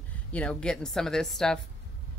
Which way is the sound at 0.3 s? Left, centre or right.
Centre.